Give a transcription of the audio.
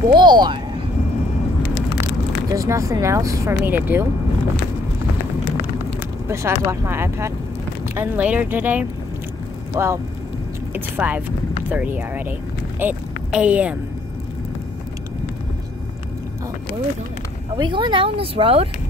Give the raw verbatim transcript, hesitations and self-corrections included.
Boy! There's nothing else for me to do besides watch my iPad. And later today, well, it's five thirty already. eight A M Oh, where are we going? Are we going down this road?